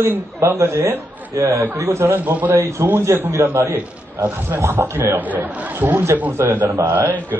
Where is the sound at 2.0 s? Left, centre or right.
Right.